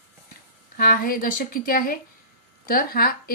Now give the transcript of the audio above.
हा आहे दशक किती आहे, तर हा.